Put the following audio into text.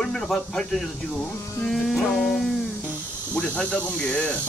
얼마나 발전해서 지금. 오래 살다 본 게.